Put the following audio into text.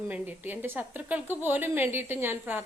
വേണ്ടിയിട്ട്, എന്റെ ശത്രുക്കൾക്ക് പോലും വേണ്ടിയിട്ട് ഞാൻ.